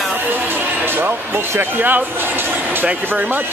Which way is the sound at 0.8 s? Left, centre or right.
Right.